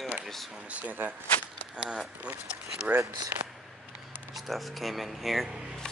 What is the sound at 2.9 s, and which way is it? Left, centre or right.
Speech, right.